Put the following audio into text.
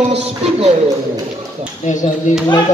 Bingo. Nelson.